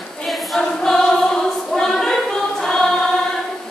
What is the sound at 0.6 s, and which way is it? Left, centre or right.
Choir, centre.